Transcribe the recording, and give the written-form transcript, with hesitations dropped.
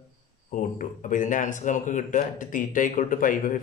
Root two. അപ്പോൾ ഇതിന്റെ answer നമുക്ക് കിട്ടുക at theta equal to pi by.